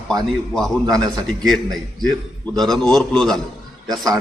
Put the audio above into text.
पाणी वाहून जाण्यासाठी गेट नाही. जे धरण ओव्हरफ्लो झालं त्या.